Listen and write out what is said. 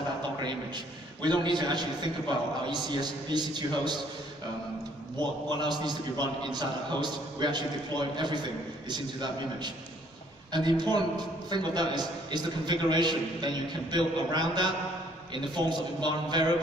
That Docker image. We don't need to actually think about our ECS, EC2 host, what else needs to be run inside that host. We actually deploy everything is into that image. And the important thing of that is the configuration that you can build around that in the forms of environment variables.